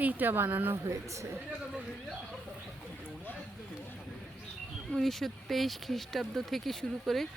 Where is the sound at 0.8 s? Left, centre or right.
Right.